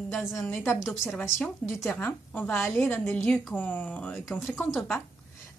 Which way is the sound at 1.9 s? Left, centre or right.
Left.